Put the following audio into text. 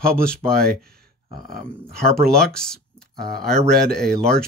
Published by Harperlux. I read a large